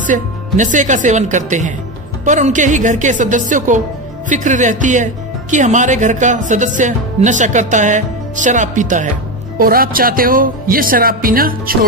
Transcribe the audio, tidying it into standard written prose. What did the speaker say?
नशे का सेवन करते हैं, पर उनके ही घर के सदस्यों को फिक्र रहती है कि हमारे घर का सदस्य नशा करता है, शराब पीता है, और आप चाहते हो ये शराब पीना छोड़।